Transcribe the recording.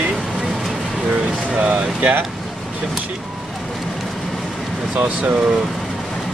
There's gat kimchi. There's also